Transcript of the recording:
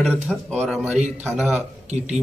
था और हमारी थाना की टीम।